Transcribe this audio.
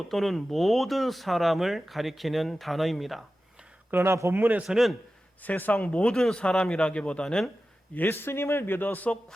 또는 모든 사람을 가리키는 단어입니다. 그러나 본문에서는 세상 모든 사람이라기보다는 예수님을 믿어서